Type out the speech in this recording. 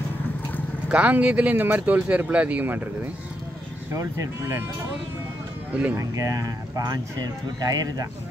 காங்கேயத்துல இந்த மாதிரி தோல் செருப்புலாம் அதிகமாக இருக்குது. தோல் செருப்பு இல்லை. இல்லைங்க. அங்கே பாஞ்சு செருப்பு டயரு தான்.